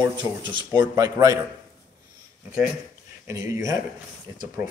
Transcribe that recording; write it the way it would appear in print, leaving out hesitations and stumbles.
Towards a sport bike rider. Okay, and here you have it. It's a